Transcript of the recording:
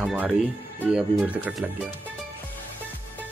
हमारी, ये अभी मेरे से कट लग गया।